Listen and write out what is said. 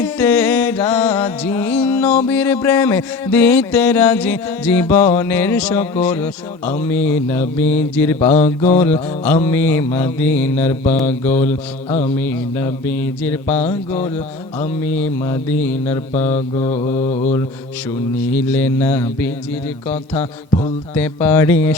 দিতে রাজি, নবীর প্রেমে দিতে রাজি জীবনের সকল। আমি নবীজির পাগল, আমি মদিনার পাগল, আমি নবীজির পাগল, আমি মদিনার পাগল। শুনিলে নবীজির কথা ভুলতে পারি।